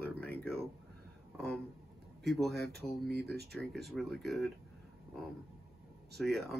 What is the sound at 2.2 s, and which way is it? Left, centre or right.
Speech, centre.